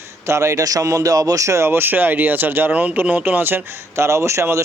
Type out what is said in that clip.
তারা এটা সম্বন্ধে অবশ্যই অবশ্যই আইডিয়া আছে। আর যারা নতুন নতুন আছেন তারা অবশ্যই আমাদের।